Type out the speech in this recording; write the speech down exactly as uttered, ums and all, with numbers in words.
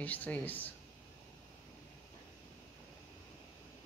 Visto isso.